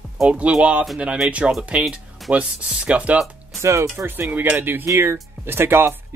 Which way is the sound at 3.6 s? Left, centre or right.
Right.